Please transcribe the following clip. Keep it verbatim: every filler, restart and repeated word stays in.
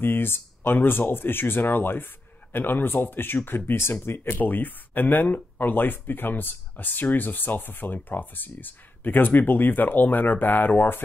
These unresolved issues in our life. An unresolved issue could be simply a belief. And then our life becomes a series of self-fulfilling prophecies. Because we believe that all men are bad or our